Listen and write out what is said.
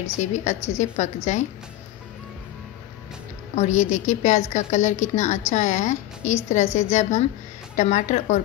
से भी अच्छे से पक जाए। और ये देखिए प्याज का कलर कितना अच्छा आया है। इस तरह से जब हम टमाटर और